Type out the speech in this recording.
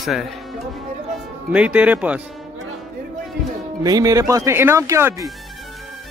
है नहीं तेरे पास, नहीं मेरे पास नहीं। इनाम क्या दी?